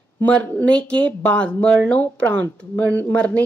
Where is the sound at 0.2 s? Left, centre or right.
Centre.